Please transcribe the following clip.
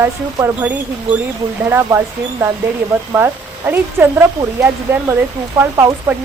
धाराशिव, परभणी, हिंगोली, बुलढाणा, वाशिम, नांदेड, यवतमाळ आणि चंद्रपूर या जिल्ह्यांमध्ये तुफान पाऊस पडण्याची.